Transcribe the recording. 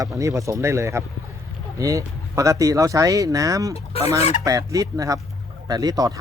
อันนี้ผสมได้เลยครับ นี่ปกติเราใช้น้ำประมาณ 8 ลิตรนะครับ 8 ลิตรต่อ